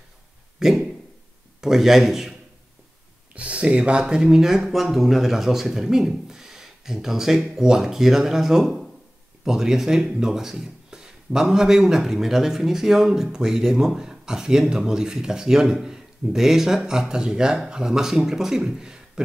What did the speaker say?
Bien, pues ya he dicho, se va a terminar cuando una de las dos se termine. Entonces, cualquiera de las dos podría ser no vacía. Vamos a ver una primera definición, después iremos haciendo modificaciones de esa hasta llegar a la más simple posible.